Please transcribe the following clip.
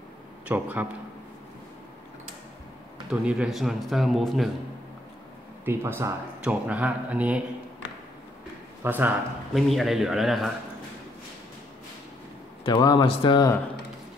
จบครับ ตัวนี้ Rest Monster Move 1 ตีปราสาทจบนะฮะ อันนี้ ปราสาทไม่มีอะไรเหลือแล้วนะฮะ แต่ว่า Monster